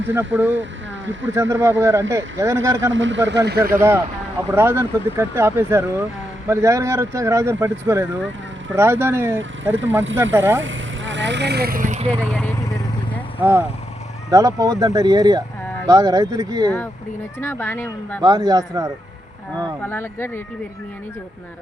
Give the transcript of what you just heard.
పరిపాలించినప్పుడు ఇప్పుడు చంద్రబాబు గారు అంటే జగన్ గారి కన్నా ముందు పరిపాలించారు కదా, అప్పుడు రాజధాని కొద్దిగా కట్టి ఆపేశారు. మళ్ళీ జగన్ గారు వచ్చాక రాజధాని పట్టించుకోలేదు. ఇప్పుడు రాజధాని కడితే మంచిదంటారా? రాజధాని కడితే మంచిదే అయ్యా, రేట్లు పెరుగుతాయిగా. డెవలప్ అవ్వద్దు అంటారు ఈ ఏరియా బాగా రైతులకి. ఇప్పుడు ఈయన వచ్చినా బాగానే ఉందా, బాగానే చేస్తున్నారు. పొలాలకు కూడా రేట్లు పెరిగినాయి అని చెబుతున్నారు.